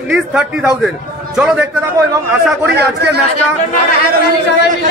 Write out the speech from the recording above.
List 30,000। চলো দেখতে থাকো এবং আশা করি আজকের ম্যাচটা।